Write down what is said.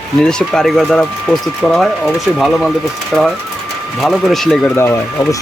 নিজস্ব কারিগর দ্বারা প্রস্তুত করা হয়। অবশ্যই ভালো মাল দিয়ে প্রস্তুত করা হয়, ভালো করে সেলাই করে দেওয়া হয় অবশ্যই।